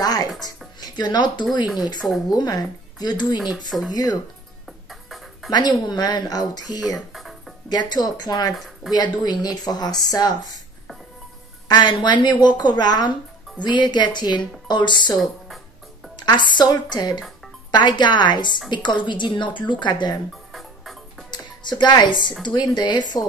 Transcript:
Light. You're not doing it for a woman, you're doing it for you. Many women out here get to a point we are doing it for ourselves. And when we walk around, we are getting also assaulted by guys because we did not look at them. So guys, doing the effort.